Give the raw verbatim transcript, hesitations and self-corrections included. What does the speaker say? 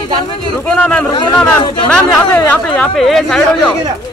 रुको ना मैम, रुको ना मैम, मैम यहाँ पे यहाँ पे यहाँ पे ये साइड हो जाओ।